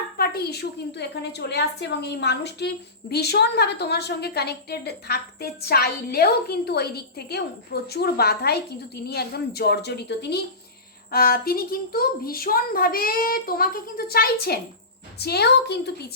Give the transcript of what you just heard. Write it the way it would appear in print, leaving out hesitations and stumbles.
Party issue কিন্তু এখানে চলে আসছে এবং এই মানুষটি ভীষণভাবে তোমার সঙ্গে কানেক্টেড থাকতে চাইলেও কিন্তু ওই দিক থেকে প্রচুর বাধায় কিন্তু তিনি একদম জর্জরিত। তিনি কিন্তু ভীষণভাবে তোমাকে কিন্তু চাইছেন, চেয়েও কিন্তু।